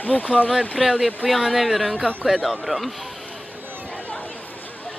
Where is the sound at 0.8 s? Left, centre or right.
Centre.